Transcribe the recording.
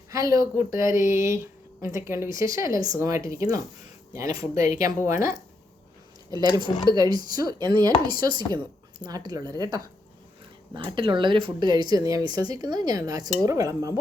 Hello കൂട്ടുകാരെ, എന്തൊക്കെയുണ്ട് വിശേഷം? എല്ലാവരും സുഖമായിട്ടിരിക്കുന്നു. ഞാൻ ഫുഡ് കഴിക്കാൻ പോവാണ്. എല്ലാവരും ഫുഡ് കഴിച്ചു എന്ന് ഞാൻ വിശ്വസിക്കുന്നു. നാട്ടിലുള്ളവർ കേട്ടോ, നാട്ടിലുള്ളവർ ഫുഡ് കഴിച്ചു എന്ന് ഞാൻ വിശ്വസിക്കുന്നു. ഞാൻ ആ ചോറ് വിളമ്പാൻ.